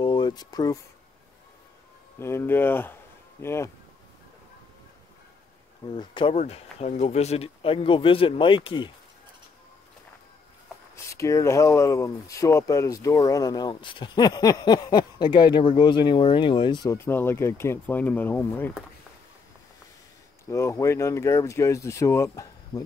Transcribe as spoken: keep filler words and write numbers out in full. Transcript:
It's proof. And uh, yeah, we're covered. I can go visit. I can go visit Mikey. Scare the hell out of him. Show up at his door unannounced. That guy never goes anywhere anyways, so it's not like I can't find him at home, right? So waiting on the garbage guys to show up. But